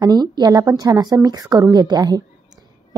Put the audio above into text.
आणि याला पण छान असं मिक्स करून घेते आहे.